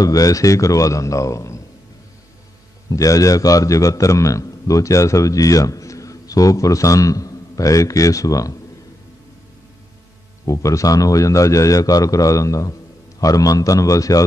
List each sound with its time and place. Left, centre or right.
0.0 s a man's voice: left
2.9 s a man's voice: left
10.4 s a man's voice: left